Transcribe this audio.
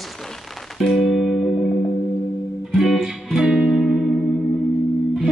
Me.